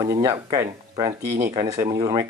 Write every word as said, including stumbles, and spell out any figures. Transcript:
Menyenyapkan peranti ini kerana saya menyuruh mereka.